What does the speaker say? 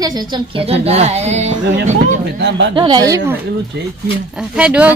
Đó là ít. Thay đua.